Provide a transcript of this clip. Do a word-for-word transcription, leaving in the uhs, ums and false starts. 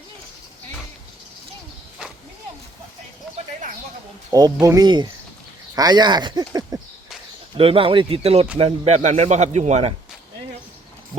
โอ้บ่มี หายาก โดยมากไม่ได้ติดแตรถนั่นแบบนั้นแม่นบ่ครับอยู่หัวน่ะ นี่ครับ